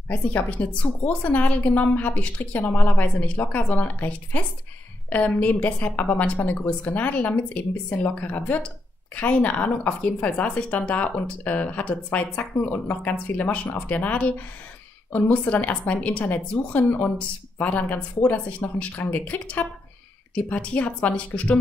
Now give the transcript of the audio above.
Weiß nicht, ob ich eine zu große Nadel genommen habe. Ich stricke ja normalerweise nicht locker, sondern recht fest. Nehme deshalb aber manchmal eine größere Nadel, damit es eben ein bisschen lockerer wird. Keine Ahnung, auf jeden Fall saß ich dann da und hatte zwei Zacken und noch ganz viele Maschen auf der Nadel und musste dann erstmal im Internet suchen und war dann ganz froh, dass ich noch einen Strang gekriegt habe. Die Partie hat zwar nicht gestimmt,